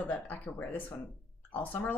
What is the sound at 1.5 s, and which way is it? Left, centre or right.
Speech, left.